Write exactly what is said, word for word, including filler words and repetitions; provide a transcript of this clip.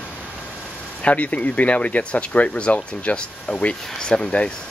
How do you think you've been able to get such great results in just a week, seven days?